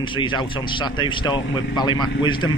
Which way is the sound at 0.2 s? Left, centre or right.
Centre.